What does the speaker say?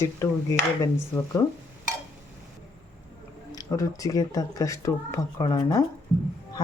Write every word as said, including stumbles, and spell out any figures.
ಇಟ್ಟು ಉಗಿಗೆ ಬೆನ್ಸ್ಬೇಕು. ರುಚಿಗೆ ತಕ್ಕಷ್ಟು ಉಪ್ಪು ಹಾಕ್ಕೊಳ್ಳೋಣ.